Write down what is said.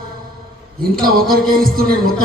ఇంట్లో ఒకరికే ఇస్తున్నాను మొత్తం.